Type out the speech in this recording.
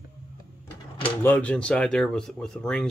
Little lugs inside there with the rings.